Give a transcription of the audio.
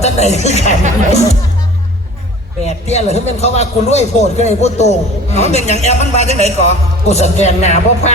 จังไหนคือกัน แปดเตี้ยเลย คือแม่นเขาว่ากูรวยโพดก็เลยพูดตรง เอาเป็นหยังแอปมันว่าจังไหนก่อ กูสแกนหน้าบ่ผ่